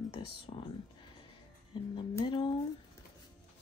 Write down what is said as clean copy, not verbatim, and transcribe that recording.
This one in the middle.